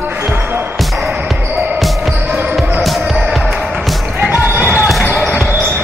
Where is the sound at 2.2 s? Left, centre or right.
Right.